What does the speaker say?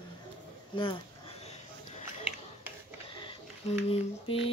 Nah, mimpi.